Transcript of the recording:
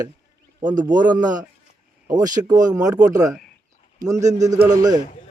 ಒಂದು ಬೋರನ್ನು ಅವಶ್ಯಕವಾಗಿ ಮಾಡಿಕೊಟ್ರೆ ಮುಂದಿನ ದಿನಗಳಲ್ಲಿ.